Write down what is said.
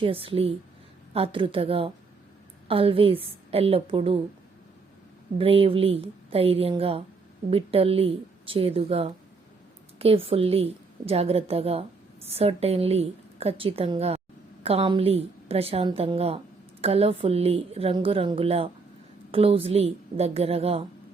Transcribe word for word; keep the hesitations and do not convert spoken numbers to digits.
Anxiously ఆతృతగా, always ఎల్లప్పుడూ, bravely ధైర్యంగా, బిట్టర్లీ చేదుగా, కేర్ఫుల్లీ జాగ్రత్తగా, సర్టెన్లీ ఖచ్చితంగా, కామ్లీ ప్రశాంతంగా, కలర్ఫుల్లీ రంగురంగుల, క్లోజ్లీ దగ్గరగా.